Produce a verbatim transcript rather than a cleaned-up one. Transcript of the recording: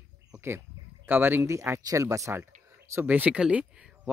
Okay, covering the actual basalt. So basically.